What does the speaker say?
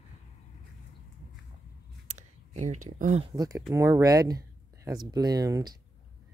Oh, look at more red has bloomed.